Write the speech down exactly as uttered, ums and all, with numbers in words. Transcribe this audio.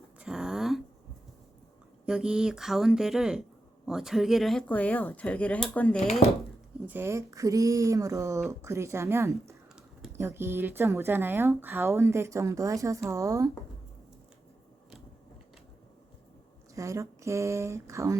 자, 여기 가운데를 어, 절개를 할 거예요. 절개를 할 건데 이제 그림으로 그리자면 여기 일 점 오잖아요. 가운데 정도 하셔서 자, 이렇게 가운데.